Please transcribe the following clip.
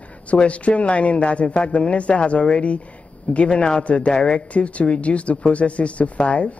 So we're streamlining that. In fact, the minister has already given out a directive to reduce the processes to 5.